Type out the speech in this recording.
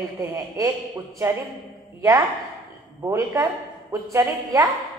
मिलते हैं। एक उच्चारित या बोलकर, उच्चारित या।